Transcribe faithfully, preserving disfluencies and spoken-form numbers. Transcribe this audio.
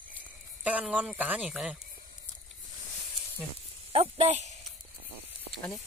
Chắc ăn ngon cá nhỉ cái này. Ốc đây. Ăn đi.